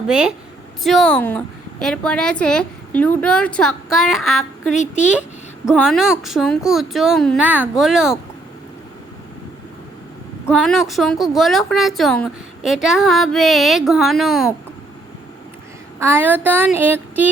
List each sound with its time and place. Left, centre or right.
0.1 s a woman's voice: centre
4.7 s speech: left
5.6 s a woman's voice: centre
10.5 s a woman's voice: centre
16.0 s child singing: centre